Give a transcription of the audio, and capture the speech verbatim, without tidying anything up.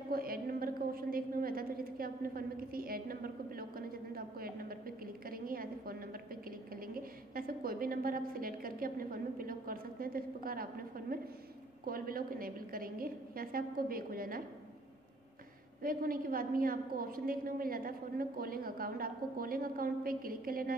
आपको add number का option देखने को मिलता है। तो जैसे कि आप अपने फ़ोन में किसी ऐड नंबर को ब्लॉक करना चाहते हैं तो आपको ऐड नंबर पर क्लिक करेंगे, यहाँ से फ़ोन नंबर पर क्लिक कर लेंगे। यहाँ से कोई भी नंबर आप सिलेक्ट करके अपने फ़ोन में ब्लॉक कर सकते हैं। तो इस प्रकार आप अपने फ़ोन में call block enable करेंगे। यहाँ से आपको बैक हो जाना है। बैक होने के बाद में यहाँ आपको ऑप्शन देखने को मिल जाता है फ़ोन में कॉलिंग अकाउंट। आपको कॉलिंग अकाउंट पे क्लिक कर लेना है।